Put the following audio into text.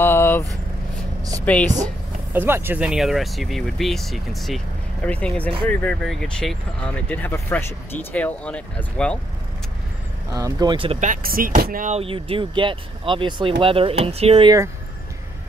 Of space, as much as any other SUV would be. So you can see everything is in very, very, very good shape. It did have a fresh detail on it as well. Going to the back seats now, you do get obviously leather interior.